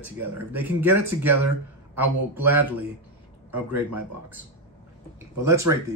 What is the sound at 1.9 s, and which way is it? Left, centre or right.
Speech, centre.